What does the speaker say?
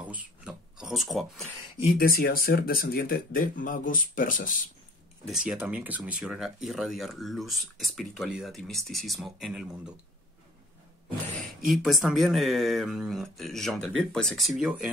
No, Rose-Croix. Y decía ser descendiente de magos persas. Decía también que su misión era irradiar luz, espiritualidad y misticismo en el mundo. Y pues también Jean Delville pues exhibió en